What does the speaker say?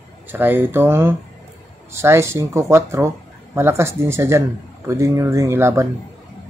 Tsaka itong size 5/4, malakas din siya dyan. Pwede nyo rin ilaban.